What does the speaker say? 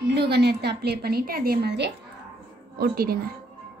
Clue கன் எடுத்து apply பண்ணிவிட்டு அதே மாதிரி ஒட்டிடுங்க.